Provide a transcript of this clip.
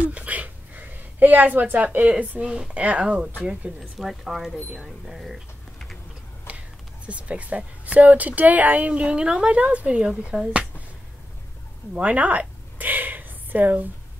Hey guys, what's up? It is me. Oh dear goodness, what are they doing there? Let's just fix that. So today I am doing an all my dolls video because why not? So.